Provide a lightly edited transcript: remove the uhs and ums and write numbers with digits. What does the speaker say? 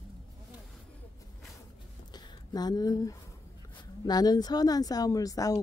나는 선한 싸움을 싸우고.